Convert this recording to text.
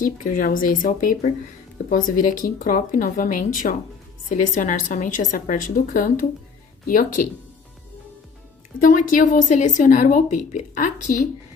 Porque eu já usei esse wallpaper, eu posso vir aqui em Crop novamente, ó, selecionar somente essa parte do canto e ok. Então, aqui eu vou selecionar o wallpaper. Aqui,